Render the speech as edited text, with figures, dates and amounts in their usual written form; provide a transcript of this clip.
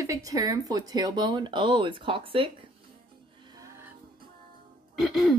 Term for tailbone. Oh, it's coccyx.